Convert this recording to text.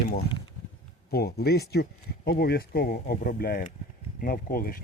По листю обов'язково обробляємо навколишні.